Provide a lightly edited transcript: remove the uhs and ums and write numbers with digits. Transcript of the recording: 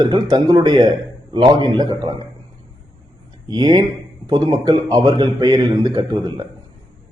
தங்களுடைய லாகின்ல கட்டுறாங்க. ஏன் பொதுமக்கள் அவர்கள் பெயரிலிருந்து கட்டுவதில்லை?